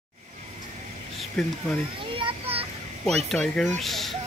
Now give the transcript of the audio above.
Spend money. White tigers.